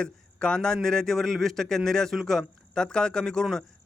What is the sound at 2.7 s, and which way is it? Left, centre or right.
Speech, centre.